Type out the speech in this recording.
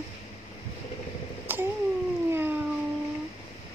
Meow.